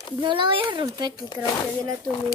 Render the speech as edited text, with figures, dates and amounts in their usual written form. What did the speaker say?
No la voy a romper, que creo que viene tu.